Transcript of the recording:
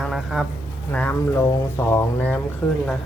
นะครับ น้ำลง2น้ำขึ้นนะ